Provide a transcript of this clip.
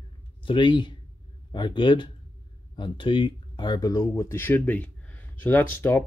3 are good and 2 are below what they should be. So that stop.